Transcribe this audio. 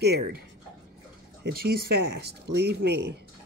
Scared. And she's fast, believe me.